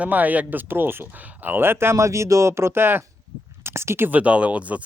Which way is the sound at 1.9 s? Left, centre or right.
Right.